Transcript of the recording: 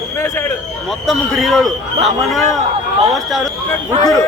మొత్తం ముగ్గురు హీరోలు, తమన్, పవర్ స్టార్, ముగ్గురు.